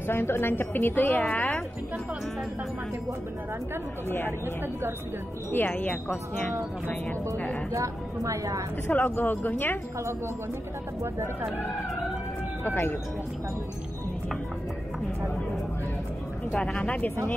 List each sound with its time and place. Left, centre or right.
0.1 s a woman's voice: left
5.5 s a woman's voice: left
7.7 s a woman's voice: right
8.8 s a woman's voice: left
12.6 s a woman's voice: left
16.5 s speech: centre
16.8 s speech: centre